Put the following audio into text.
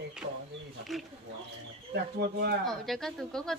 Ồ, cho các tụi có.